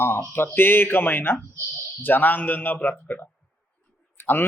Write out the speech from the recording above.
ప్రత్యేకమైన జనాంగంగా బ్రతకడం.